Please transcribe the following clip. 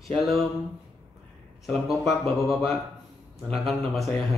Shalom, salam kompak Bapak-bapak. Kenalkan, nama saya.